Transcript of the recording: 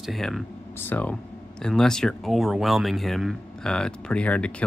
To him. So unless you're overwhelming him, it's pretty hard to kill.